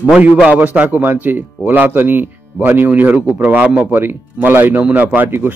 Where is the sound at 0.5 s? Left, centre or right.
Right.